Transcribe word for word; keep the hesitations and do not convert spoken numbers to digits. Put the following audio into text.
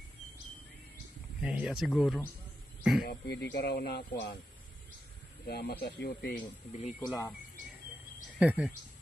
Eh, siguro. Kaya pwede ka raw na kuan. Sama sa shooting, pelikula.